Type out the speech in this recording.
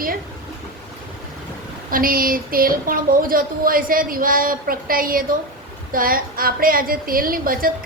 અને તેલ પણ બહુ જતું હોય છે દીવા પ્રગટાવીએ તો. આપણે આજે તેલની બચત.